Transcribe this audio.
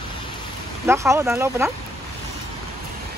Dan gaan we dan lopen dan.